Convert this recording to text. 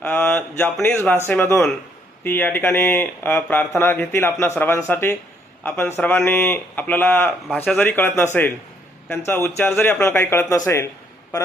Japanese भाषेमधून ती या ठिकाणी प्रार्थना घेतील आपणा सर्वांसाठी. आपण सर्वांनी, आपल्याला भाषा जरी कळत नसेल, त्यांचा उच्चार जरी आपल्याला काही कळत नसेल.